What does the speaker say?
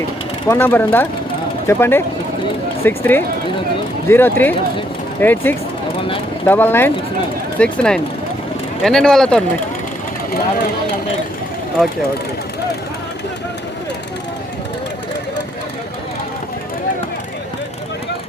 Phone number ఉందా? చెప్పండి. 6303869969. ఎన్నెన్ని వాళ్ళతో ఉన్నాయి? Okay okay.